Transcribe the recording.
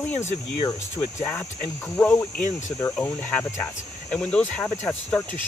Millions of years to adapt and grow into their own habitats. And when those habitats start to